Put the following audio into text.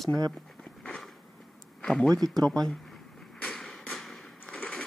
Snap តែមួយគឺគ្រប់ហើយ។